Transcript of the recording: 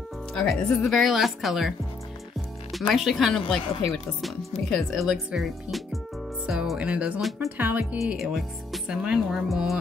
Okay, this is the very last color. I'm actually kind of like okay with this one because it looks very pink. So, and it doesn't look metallic-y. It looks semi-normal.